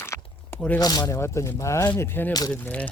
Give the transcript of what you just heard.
오래간만에 왔더니 많이 변해버렸네.